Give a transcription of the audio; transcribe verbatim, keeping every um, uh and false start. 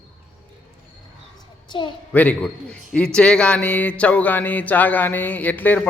చే. Very good. ఈ చే కానీ, చౌ కానీ, చా కానీ ఎట్లా ఏర్ప?